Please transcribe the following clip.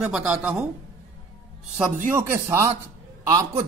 मैं बताता हूं, सब्जियों के साथ आपको।